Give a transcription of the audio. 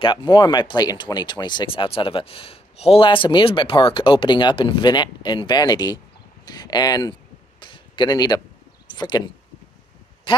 Got more on my plate in 2026 outside of a whole ass amusement park opening up in Vanity, and gonna need a freaking